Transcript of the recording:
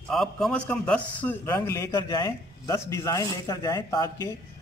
आप कम से कम 10 रंग लेकर जाएं, 10 डिज़ाइन लेकर जाएं, ताकि।